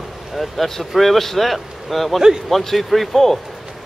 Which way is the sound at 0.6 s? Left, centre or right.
Centre.